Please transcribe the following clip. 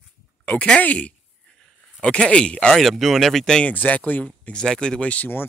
Okay. Okay. All right. I'm doing everything exactly the way she wants.